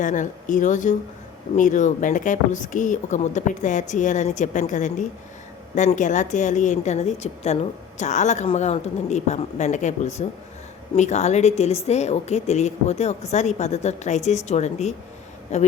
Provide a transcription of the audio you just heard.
Channel. ఈరోజు మీరు బెండకాయ పులుసుకి ఒక ముద్ద పెట్టి తయారు చేయాలని చెప్పాను కదండి. దానికి ఎలా చేయాలి ఏంటి అన్నది చెప్తాను. చాలా కమ్మగా ఉంటుందండి ఈ బెండకాయ పులుసు. మీకు ఆల్రెడీ తెలిస్తే ఓకే, తెలియకపోతే ఒకసారి ఈ పద్ధతిలో ట్రై చేసి చూడండి.